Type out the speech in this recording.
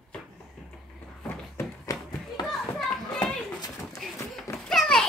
We got something!